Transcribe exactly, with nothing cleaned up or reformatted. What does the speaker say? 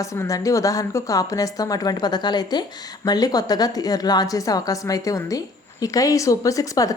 ఉందండి. ఉదాహరణకు కాపు నేస్తం అటువంటి పథకాలు అయితే మళ్ళీ కొత్తగా లాంచ్ చేసే అవకాశం అయితే ఉంది. ఇక ఈ సూపర్ సిక్స్ పథకం.